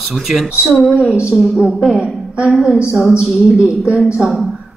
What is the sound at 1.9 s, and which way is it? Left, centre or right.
Speech, right.